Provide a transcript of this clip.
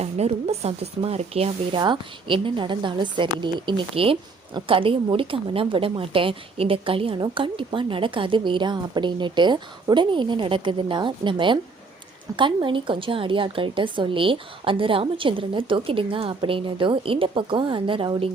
ரொம்ப சந்தோஷமாக இருக்கியா வீரா? என்ன நடந்தாலும் சரிடி, இன்னைக்கு கதையை முடிக்காம நான் விட மாட்டேன். இந்த கல்யாணம் கண்டிப்பாக நடக்காது வீரா அப்படின்னுட்டு உடனே என்ன நடக்குதுன்னா, நம்ம கண்மணி கொஞ்சம் அடியாட்கள்கிட்ட சொல்லி அந்த ராமச்சந்திரனை தூக்கிடுங்க அப்படின்னதும் இந்த பக்கம் அந்த ரவுடிங்க.